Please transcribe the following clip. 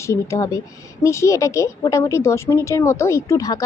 নিতে হবে। মিশিয়ে এটাকে মোটামুটি 10 মিনিটের মতো একটু ঢাকা।